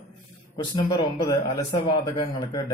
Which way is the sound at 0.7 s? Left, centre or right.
Centre.